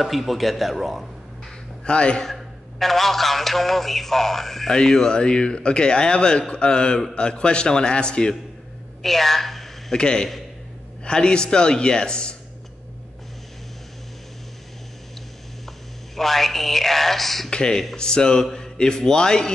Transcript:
Of people get that wrong. Hi. And welcome to Moviefone. Are you okay? I have a question I want to ask you. Yeah. Okay. How do you spell yes? Y-E-S. Okay, so if Y